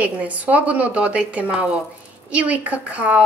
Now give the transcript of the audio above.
Slobodno dodajte malo ili kakao.